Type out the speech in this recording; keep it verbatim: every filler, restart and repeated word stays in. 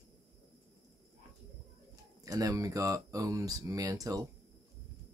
And then we got Ohm's Mantle.